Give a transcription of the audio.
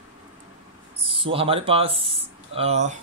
सो हमारे पास।